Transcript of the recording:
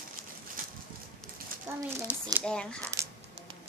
ก็มีเป็นสีแดงค่ะ